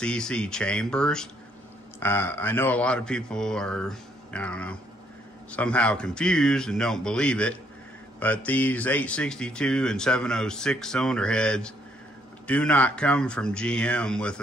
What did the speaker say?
CC chambers. I know a lot of people are, I don't know, somehow confused and don't believe it, but these 862 and 706 cylinder heads do not come from GM with